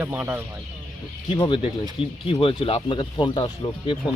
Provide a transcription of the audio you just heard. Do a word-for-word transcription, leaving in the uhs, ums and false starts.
Murder ভাই। কিভাবে দেখলেন? কি কি হয়েছিল? আপনার কাছে ফোনটা আসলো, কে ফোন?